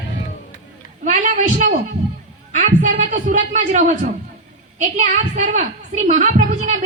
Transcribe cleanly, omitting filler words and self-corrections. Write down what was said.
વાલા વૈષ્ણવો, આપ સર્વ તો સુરતમાં જ રહો છો, એટલે આપ સર્વ શ્રી મહાપ્રભુજીના.